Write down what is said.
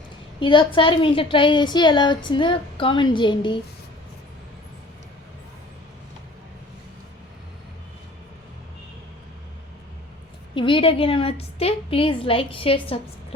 ఇది ఒకసారి మీ ఇంట్లో ట్రై చేసి ఎలా వచ్చిందో కామెంట్ చేయండి. ఈ వీడియో గిన నచ్చితే please like, share, subscribe.